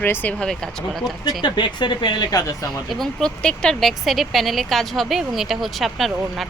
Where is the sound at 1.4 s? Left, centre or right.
Left.